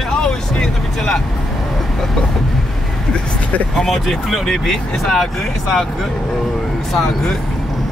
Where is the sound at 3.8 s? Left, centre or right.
Centre.